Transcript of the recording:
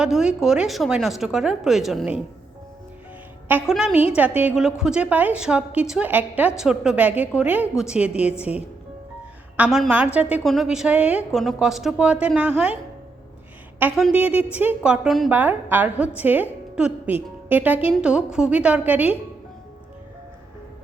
ধুই করে সময় নষ্ট করার প্রয়োজন নেই। এখন আমি যাতে এগুলো খুঁজে পাই সব কিছু একটা ছোট্ট ব্যাগে করে গুছিয়ে দিয়েছি, আমার মার যাতে কোনো বিষয়ে কোনো কষ্ট পোয়াতে না হয়। এখন দিয়ে দিচ্ছি কটন বার আর হচ্ছে টুথপিক, এটা কিন্তু খুবই দরকারি।